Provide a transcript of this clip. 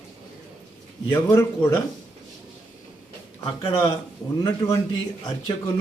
ఎవరు కూడా అక్కడ ఉన్నటువంటి అర్చకులు.